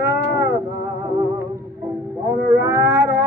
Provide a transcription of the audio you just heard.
Gonna ride.